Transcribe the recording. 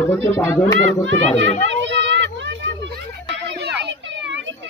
সর্বোচ্চ পাঁচজনই বল করতে পারবে।